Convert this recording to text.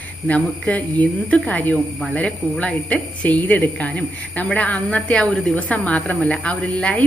നമുക്ക് എന്ത് കാര്യവും വളരെ കൂളായിട്ട് ചെയ്തെടുക്കാനും നമ്മുടെ അന്നത്തെ ആ ഒരു ദിവസം മാത്രമല്ല, ആ ഒരു ലൈഫ്.